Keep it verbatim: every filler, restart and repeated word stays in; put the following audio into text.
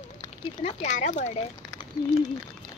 कितना प्यारा बर्ड है.